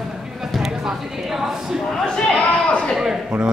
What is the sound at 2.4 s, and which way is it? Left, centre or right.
Speech, left.